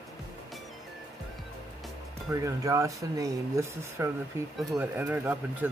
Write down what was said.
We're going to draw us a name. This is from the people who had entered up into